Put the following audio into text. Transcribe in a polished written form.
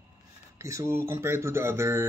Okay, so compared to the other